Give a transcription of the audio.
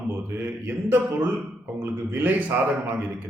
போது எந்த பொருள் அவங்களுக்கு விலை சாதகமாக இருக்கிறது.